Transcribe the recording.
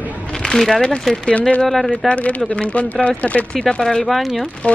Mirad en la sección de dólar de Target lo que me he encontrado, esta perchita para el baño.